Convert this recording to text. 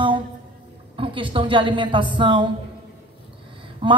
Questão de alimentação.